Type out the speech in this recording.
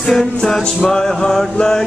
Can touch my heart like.